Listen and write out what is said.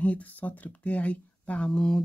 نهاية السطر بتاعي بعمود.